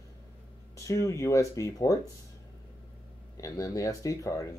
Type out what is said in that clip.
Two USB ports, and then the SD card.